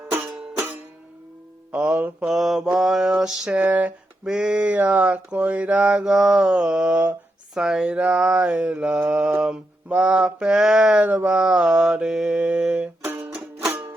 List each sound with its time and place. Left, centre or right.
1.7 s mantra: right
2.2 s mantra: centre
3.5 s mantra: right
4.3 s mantra: centre
11.0 s mantra: right